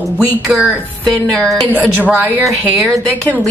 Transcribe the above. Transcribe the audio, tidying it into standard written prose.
Weaker, thinner, and drier hair that can